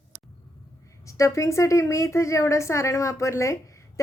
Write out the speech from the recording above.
स्टफिंगसाठी मी इथं जेवढं सारण वापरलं आहे.